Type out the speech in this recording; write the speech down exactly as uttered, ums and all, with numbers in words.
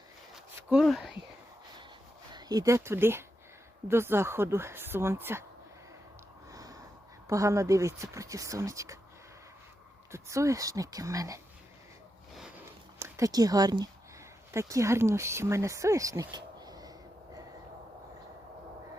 Скоро йде туди до заходу сонця. Погано дивиться проти сонечка. Тут соняшники в мене. Такі гарні, такі гарнющі в мене соняшники.